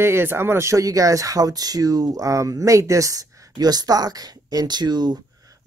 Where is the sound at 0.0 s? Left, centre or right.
Right.